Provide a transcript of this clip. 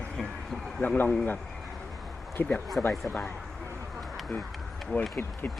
ลองแบบ คิดแบบสบาย คือ วัวคิด